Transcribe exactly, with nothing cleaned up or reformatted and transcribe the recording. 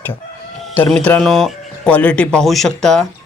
तर मित्रांनो, क्वालिटी पाहू शकता.